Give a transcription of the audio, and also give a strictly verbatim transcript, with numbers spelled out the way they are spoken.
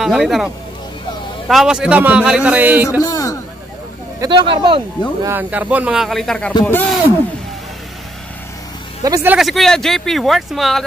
Mga kalitar, oh. Tapos ito mga kalitar ay ito yung carbon. Yan, carbon mga kalitar, carbon. The best talaga si Kuya J P Works mga kalitar.